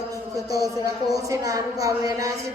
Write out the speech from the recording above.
suto surakkho, jinānubhāvena